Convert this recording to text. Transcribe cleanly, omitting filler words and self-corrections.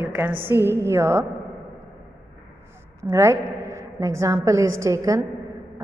You can see here, right? An example is taken.